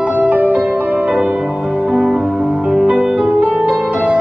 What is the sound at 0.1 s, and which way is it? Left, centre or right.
Music, right.